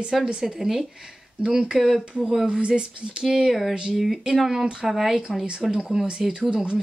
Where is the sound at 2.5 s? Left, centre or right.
Right.